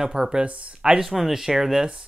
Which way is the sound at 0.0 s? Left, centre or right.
Centre.